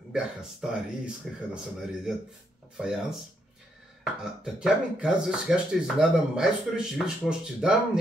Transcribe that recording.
Бяха стари, искаха да се наредят фаянс. Та тя ми каза, сега ще изненадам майстори, ще видиш какво ще ти дам.